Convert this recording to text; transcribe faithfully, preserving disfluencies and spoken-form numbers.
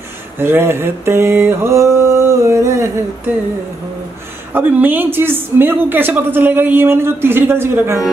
रहते हो रहते हो। अभी मेन चीज मेरे को कैसे पता चलेगा कि ये मैंने जो तीसरी कली से रखा है।